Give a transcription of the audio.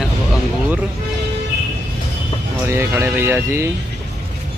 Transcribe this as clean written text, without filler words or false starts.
अब अंगूर, और ये खड़े भैया जी।